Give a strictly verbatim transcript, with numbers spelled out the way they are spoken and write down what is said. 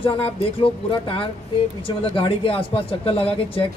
जाना, आप देख लो पूरा टायर के पीछे, मतलब गाड़ी के आसपास चक्कर लगा के चेक।